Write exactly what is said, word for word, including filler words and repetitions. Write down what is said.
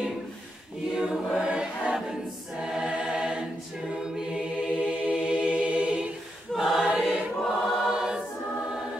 You were heaven sent to me, but it wasn't.